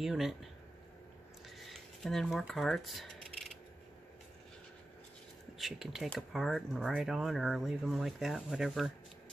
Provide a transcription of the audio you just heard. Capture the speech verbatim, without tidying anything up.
Unit. And then more cards that you can take apart and write on or leave them like that, whatever.